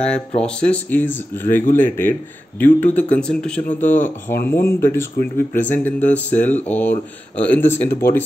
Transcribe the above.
Process is regulated due to the concentration of the hormone that is going to be present in the cell or in the body.